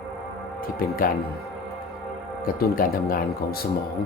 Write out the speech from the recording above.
ที่เป็นการ กระตุ้นการทำงานของสมอง